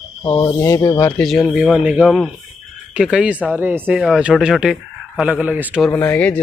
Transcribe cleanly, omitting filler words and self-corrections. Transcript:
और यहीं पे भारतीय जीवन बीमा निगम के कई सारे ऐसे छोटे छोटे अलग अलग स्टोर बनाए गए।